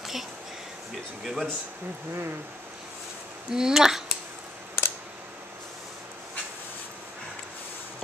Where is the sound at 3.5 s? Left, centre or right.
Centre.